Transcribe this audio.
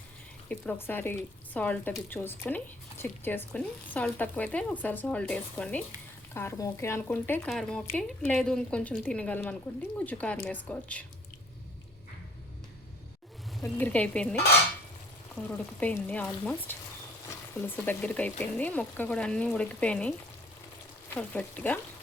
ఇప్పుడు ఒకసారి సాల్ట్ అది చూసుకుని చెక్ చేసుకుని, సాల్ట్ తక్కువైతే ఒకసారి సాల్ట్ వేసుకోండి. కారం ఓకే అనుకుంటే కారం ఓకే, లేదు ఇంకొంచెం తినగలం అనుకుంటే ఇంకొంచెం కారం వేసుకోవచ్చు. దగ్గరికి అయిపోయింది, కూర ఉడికిపోయింది ఆల్మోస్ట్. పులుసు దగ్గరికి అయిపోయింది, ముక్క కూడా అన్నీ ఉడికిపోయినాయి పర్ఫెక్ట్గా.